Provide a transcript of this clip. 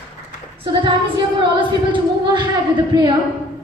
So the time is here for all those people to move ahead with the prayer.